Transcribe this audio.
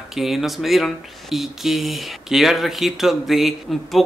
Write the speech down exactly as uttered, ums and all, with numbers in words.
Que no se me dieron y que, que llevar el registro de un poco.